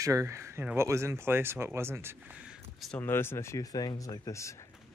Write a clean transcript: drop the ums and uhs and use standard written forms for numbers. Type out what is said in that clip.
Sure, you know, what was in place, what wasn't. Still noticing a few things like this.